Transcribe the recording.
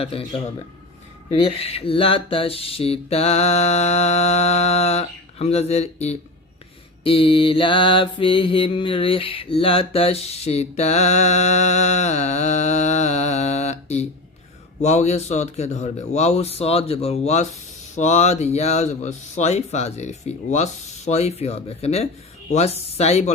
নিতে হবে। রিহলাতাশ শিতা, হামজা জের ই, ইলাফিহিম রিহলাতাশ শিতাই, ওয়াও গে সদকে ধরবে, ওয়াও সদ জবর ওয়াস, সদ ইয়া জবর সয়, ফা জের ফি, ওয়াস সয়ফি হবে। এখানে ওয়াস সাই।